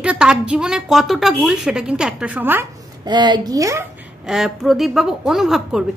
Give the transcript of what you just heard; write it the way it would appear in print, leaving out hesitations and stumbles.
এটা তার জীবনে কতটা ভুল সেটা কিন্তু একটা সময় গিয়ে প্রদীপবাবু অনুভব করবে।